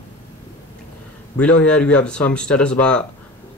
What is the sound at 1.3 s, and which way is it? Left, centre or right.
Speech, centre.